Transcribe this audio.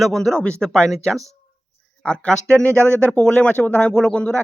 বন্ধুরা, ওবিসিতে পায়নি চান্স। আর কাস্টের নিয়ে যাদের যাদের প্রবলেম আছে বন্ধুরা, আমি বলবো বন্ধুরা।